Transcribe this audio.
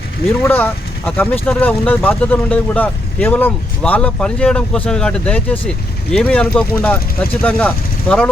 మీరు కూడా ఆ కమిషనర్గా ఉన్నది బాధ్యతలు ఉండేది కూడా కేవలం వాళ్ళ పని చేయడం కోసమే కాబట్టి దయచేసి ఏమీ అనుకోకుండా ఖచ్చితంగా త్వరలో.